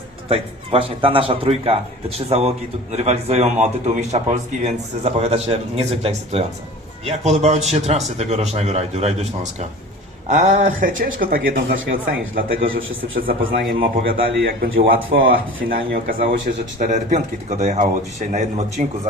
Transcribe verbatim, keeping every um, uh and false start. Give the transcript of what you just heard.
Tutaj właśnie ta nasza trójka, te trzy załogi tu rywalizują o tytuł Mistrza Polski, więc zapowiada się niezwykle ekscytująco. Jak podobały Ci się trasy tegorocznego rajdu, rajdu Śląska? A ciężko tak jednoznacznie ocenić, dlatego że wszyscy przed zapoznaniem opowiadali, jak będzie łatwo, a finalnie okazało się, że cztery R pięć tylko dojechało dzisiaj na jednym odcinku.